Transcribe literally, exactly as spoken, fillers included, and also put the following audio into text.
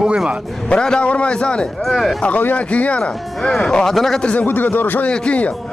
Imaan. Wareedhaa, war ma haysaane, aqoonyahan Kenyaana oo haddana ka tirsan guddiga doorashooyinka Kenya.